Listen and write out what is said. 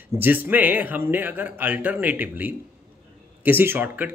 जिसमें हमने अगर अल्टरनेटिवली किसी शॉर्टकट।